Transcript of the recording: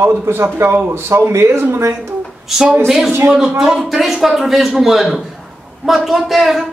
Depois vai pegar só o mesmo, né? Então, só o mesmo ano todo, 3, 4 vezes no ano. Matou a terra.